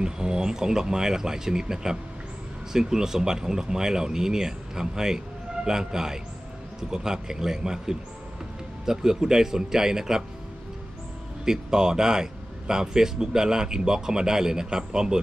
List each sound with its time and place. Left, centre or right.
0.0 s speech: centre
11.4 s speech: centre